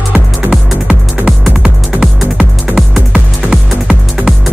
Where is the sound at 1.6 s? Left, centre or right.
Centre.